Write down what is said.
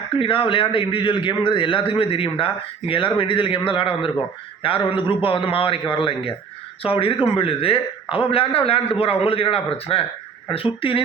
க்ளீனாக விளையாண்ட இண்டிவிஜுவல் கேமுங்கிறது எல்லாத்துக்குமே தெரியும்டா. இங்கே எல்லாருமே இண்டிவிஜுவல் கேம் தான் விளையாட வந்திருக்கோம். யாரும் வந்து குரூப்பாக வந்து மாவரைக்கு வரல இங்கே. ஸோ அப்படி இருக்கும் பொழுது அவன் விளையாண்டா விளையாண்டுட்டு போகிறான், உங்களுக்கு என்னடா பிரச்சனை? அந்த சுற்றி.